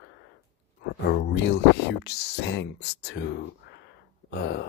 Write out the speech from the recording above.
A real huge thanks to.